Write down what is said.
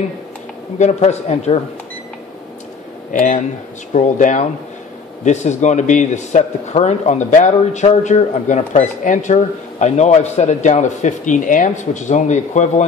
I'm going to press enter and scroll down. This is going to be to set the current on the battery charger. I'm going to press enter. I know I've set it down to 15 amps, which is only equivalent.